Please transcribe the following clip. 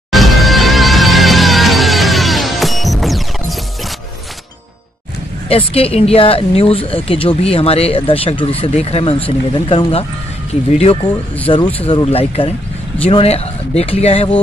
SK India news के जो भी हमारे दर्शक जो इसे देख रहे हैं, मैं उनसे निवेदन करूंगा कि वीडियो को ज़रूर से ज़रूर लाइक करें। जिन्होंने देख लिया है वो।